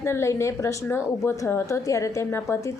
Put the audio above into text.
લઈને પ્રશ્ન ઊભો થયો હતો, ત્યારે તેમના પતિ.